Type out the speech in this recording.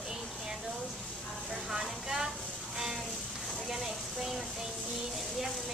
Eight candles for Hanukkah, and we're going to explain what they mean, and we haven't